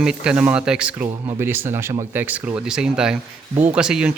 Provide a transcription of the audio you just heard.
Gamit ka ng mga Tek screw, mabilis na lang siya mag-Tek screw. At the same time, buo kasi yung